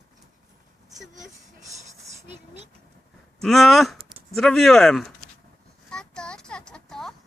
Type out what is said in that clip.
Sobie filmik? No, zrobiłem. A to, co to?